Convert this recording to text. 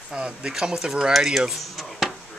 They come with a variety of